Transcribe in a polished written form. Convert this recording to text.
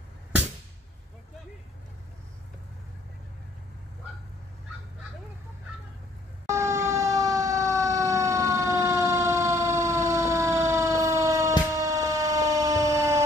(no speech)